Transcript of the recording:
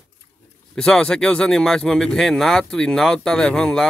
Pessoal, isso aqui é os animais do meu amigo Renato. E Naldo tá levando lá.